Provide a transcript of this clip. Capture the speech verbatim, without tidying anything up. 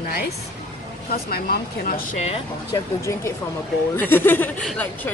Nice. Because my mom cannot share, she have to drink it from a bowl. Like.